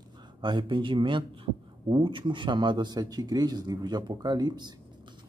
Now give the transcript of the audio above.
Arrependimento, o último chamado às sete igrejas, livro de Apocalipse.